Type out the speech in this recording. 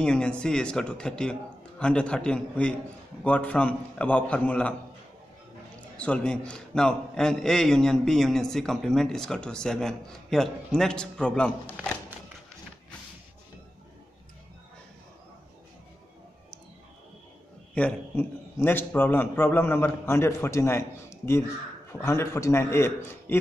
Union C is equal to 113 we got from above formula solving. Now and A union B union C complement is equal to 7. Here next problem. Here next problem, problem number 149 gives 149A. If